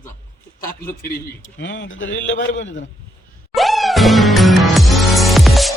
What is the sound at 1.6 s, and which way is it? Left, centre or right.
A man's voice, left.